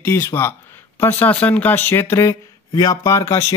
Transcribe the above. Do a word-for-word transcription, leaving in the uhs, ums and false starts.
तीसवा, प्रशासन का क्षेत्र व्यापार का क्षेत्र।